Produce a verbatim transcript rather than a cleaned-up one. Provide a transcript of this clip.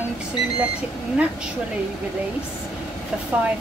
To let it naturally release for five.